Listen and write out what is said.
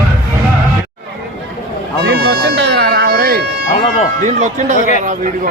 దీంట్లో వచ్చింటది రా, దీంట్లో వచ్చింటది రా వీడియో.